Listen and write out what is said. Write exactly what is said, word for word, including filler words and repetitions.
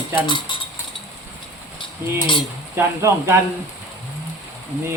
จัน นี่จันร่องจัน นี่.